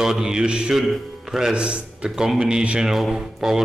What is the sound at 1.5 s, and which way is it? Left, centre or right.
Speech, right.